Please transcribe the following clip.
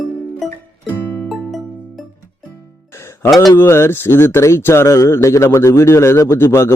Hello viewers, இது திரைச்சாரல். இன்னைக்கு நம்ம இந்த வீடியோவில் எதை பற்றி பார்க்க